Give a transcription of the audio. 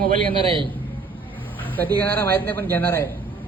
Mobile घेणार आहे. कधी घेणार आहे माहित नाही, पण घेणार आहे.